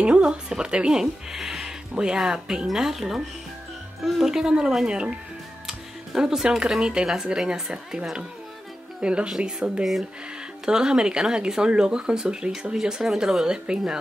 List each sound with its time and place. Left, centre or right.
0.0 s speech: centre